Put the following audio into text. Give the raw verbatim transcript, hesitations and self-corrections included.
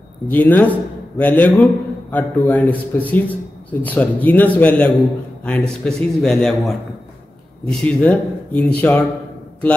Genus Vallejo Attu and species, sorry, genus Vallejo and species Vallejo Attu. This is the in short.